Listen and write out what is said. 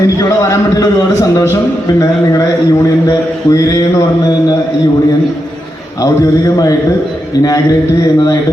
എനിക്കിവിടെ വരാൻ പറ്റിയ ഒരുപാട് സന്തോഷം. പിന്നെ നിങ്ങളുടെ യൂണിയന്റെ ഉയരെ എന്ന് പറഞ്ഞു കഴിഞ്ഞാൽ ഈ യൂണിയൻ ഔദ്യോഗികമായിട്ട് ഇനാഗ്രേറ്റ് ചെയ്യുന്നതായിട്ട്.